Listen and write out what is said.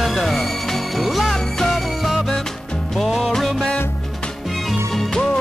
Lots of loving for a man.